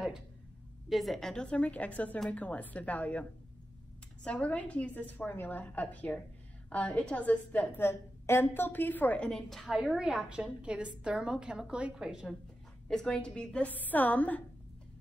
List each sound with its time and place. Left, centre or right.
0.8 s a woman's voice: centre
9.3 s a woman's voice: centre
12.8 s a woman's voice: centre